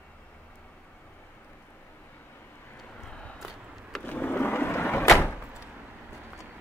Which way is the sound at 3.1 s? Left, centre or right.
Left.